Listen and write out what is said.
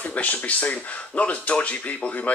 Think they should be seen not as dodgy people who may